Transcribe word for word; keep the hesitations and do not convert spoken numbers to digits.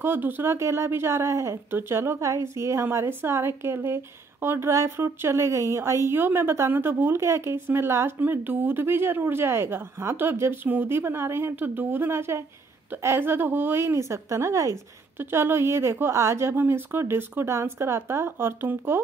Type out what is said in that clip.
देखो दूसरा केला भी जा रहा है। तो चलो गाइस ये हमारे सारे केले और ड्राई फ्रूट चले गई हैं। अयो मैं बताना तो भूल गया कि इसमें लास्ट में दूध भी जरूर जाएगा। हाँ तो अब जब स्मूदी बना रहे हैं तो दूध ना जाए तो ऐसा तो हो ही नहीं सकता ना गाइस। तो चलो ये देखो आज अब हम इसको डिस्को डांस कराता और तुमको।